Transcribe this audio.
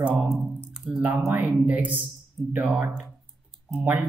From LlamaIndex dot multi.